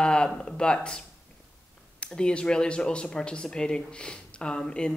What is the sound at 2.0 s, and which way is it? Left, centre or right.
Speech, left.